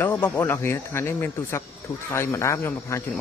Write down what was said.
បងប្អូនអរគ្នាថ្ងៃនេះមានទូរស័ព្ទធូរថ្លៃមួយដើមខ្ញុំបង្ហាញជូន។